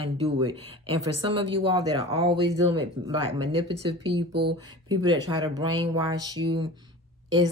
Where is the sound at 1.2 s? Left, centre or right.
Centre.